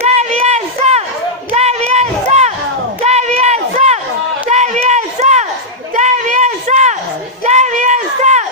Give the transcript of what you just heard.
Damien sucks! Damien sucks! Damien sucks! Damien sucks! Damien sucks! Damien sucks!